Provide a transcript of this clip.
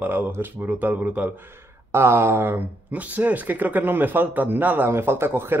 Parado, es brutal, brutal. Ah, no sé, es que creo que no me falta nada. Me falta coger